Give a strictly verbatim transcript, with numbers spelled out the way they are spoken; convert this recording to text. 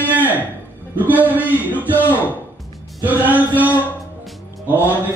है, रुको अभी, रुक जाओ, जो जाए रुक जाओ। और।